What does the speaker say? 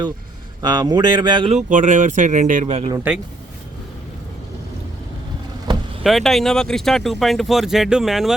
మూడు ఎయిర్ బ్యాగులు, కో driver side రెండు ఎయిర్ బ్యాగులు ఉంటాయి. Toyota Innova Crysta 2.4 Z manual.